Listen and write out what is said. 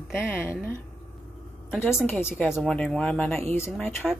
Then, and just in case you guys are wondering why am I not using my tripod,